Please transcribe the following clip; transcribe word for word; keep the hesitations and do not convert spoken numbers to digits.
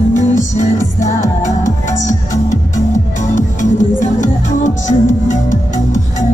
Mi się zdać, gdy zamknę oczy.